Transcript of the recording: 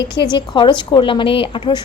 দেখে যে খরচ করলাম, মানে 1800।